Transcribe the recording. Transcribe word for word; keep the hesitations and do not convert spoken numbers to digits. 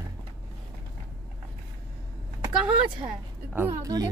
कहाँ छै? अब की।